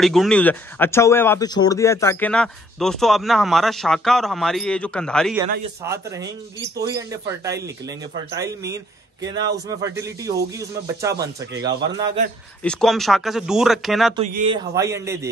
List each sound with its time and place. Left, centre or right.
0.0 s speech: centre
5.9 s a man's voice: centre
12.6 s speech: centre
14.1 s speech: right
14.7 s a man's voice: centre